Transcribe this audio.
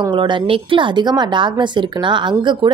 உங்களோட நெக்கில் அதிகமாக டார்க்னஸ் இருக்குன்னா அங்கே கூட.